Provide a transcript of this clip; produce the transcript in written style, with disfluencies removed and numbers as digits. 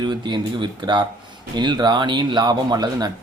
25க்கு விற்கிறார் எனில் ராணியின் லாபம் அல்லது நட்டம்.